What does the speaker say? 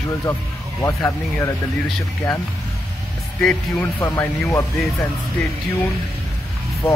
Visuals of what's happening here at the leadership camp. Stay tuned for my new updates and stay tuned for